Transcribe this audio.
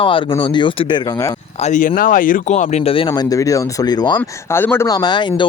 இருக்குன்னு வந்து யோசிச்சுட்டே இருக்காங்க. அது என்னவா இருக்கும் அப்படின்றதையும் நம்ம இந்த வீடியோ வந்து சொல்லிடுவோம். அது மட்டும் இல்லாமல் இந்த